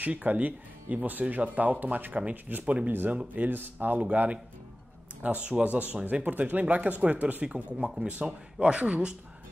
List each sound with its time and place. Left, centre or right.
0.0 s speech: right
3.4 s speech: right
4.0 s speech: right
7.4 s speech: centre